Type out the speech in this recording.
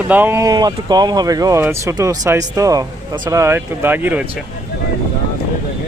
দাম একটু কম হবে গো, ছোট সাইজ তো, তাছাড়া একটু দাগই রয়েছে।